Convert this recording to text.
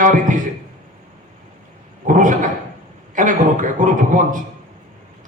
આ રીતિ છે. ગુરુ છે ને, એને ગુરુ કહે. ગુરુ ભગવાન છે.